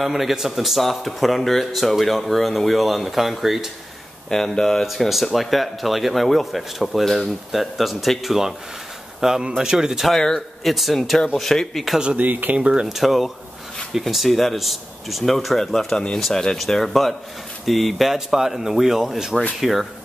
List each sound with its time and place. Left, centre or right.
0.0 s speech: centre
4.3 s speech: centre
4.8 s speech: centre
12.2 s speech: right
12.5 s speech: right
12.8 s speech: centre